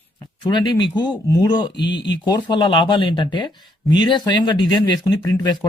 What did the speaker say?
చూడండి, మీకు మూడో ఈ కోర్స్ వల్ల లాభాలు ఏంటంటే మీరే స్వయంగా డిజైన్ వేసుకుని ప్రింట్ వేసుకోవడం.